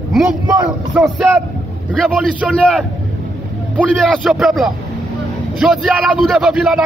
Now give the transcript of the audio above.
Mouvman Zansèt Revolisyonè pou Liberasyon Pèp la. Jodi a la nou devan Vil.